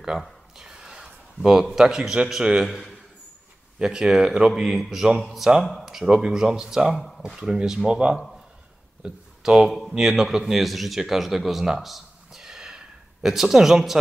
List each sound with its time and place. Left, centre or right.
0.6 s a sound: centre
1.8 s speech: centre
3.8 s speech: centre
7.0 s speech: centre
7.5 s speech: centre
9.4 s speech: centre
9.7 s speech: centre
9.9 s speech: centre